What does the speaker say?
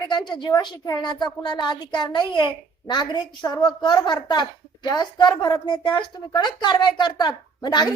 नागरिकांच्या जीवाशी खेळण्याचा कुणाला अधिकार नाहीये. नागरिक सर्व कर भरतात. ज्यावेळेस कर भरत नाही त्यावेळेस तुम्ही कडक कारवाई करतात. मग नागरिक.